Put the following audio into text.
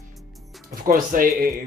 Of course,